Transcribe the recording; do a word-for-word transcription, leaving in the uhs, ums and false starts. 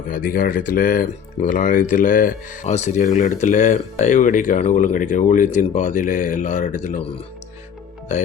அதிகாரத்தில், முதலாளியத்தில், ஆசிரியர்களிடத்தில் தயவு கிடைக்க, அனுகூலம் கிடைக்க, ஊழியத்தின் பாதையில் எல்லாரிடத்திலும்.